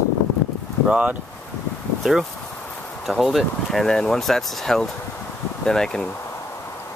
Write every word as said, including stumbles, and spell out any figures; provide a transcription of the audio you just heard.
Rod through to hold it, and then once that's held, then I can